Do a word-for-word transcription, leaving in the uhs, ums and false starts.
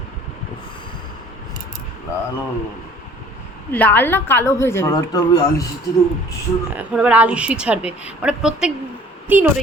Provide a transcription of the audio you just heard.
লাল হলো। লাল না কালো হয়ে যাবে। এখন আবার আলিশি ছাড়বে, মানে প্রত্যেক দিন ওর।